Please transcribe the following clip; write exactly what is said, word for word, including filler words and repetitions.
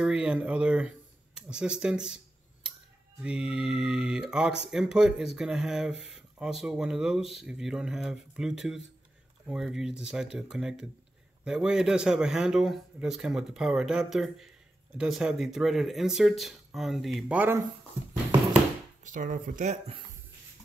Siri and other assistants. The aux input is gonna have also one of those if you don't have Bluetooth or if you decide to connect it that way. It does have a handle. It does come with the power adapter. It does have the threaded insert on the bottom. Start off with that.